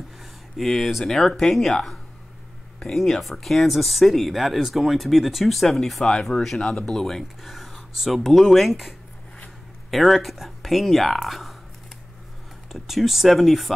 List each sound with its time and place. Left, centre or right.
0.2 s speech: centre
6.6 s speech: left
6.9 s speech: centre
12.7 s speech: centre